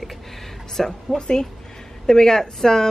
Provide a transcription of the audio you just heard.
So we'll see. Then we got some